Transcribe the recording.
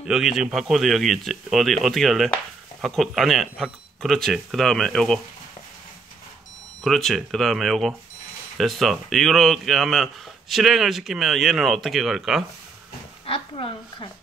여기 지금 바코드 여기 있지. 어디 어떻게 할래? 바코드 아니야. 그렇지. 그 다음에 요거. 그렇지. 그 다음에 요거. 됐어. 이렇게 하면 실행을 시키면 얘는 어떻게 갈까? 앞으로 한 칸.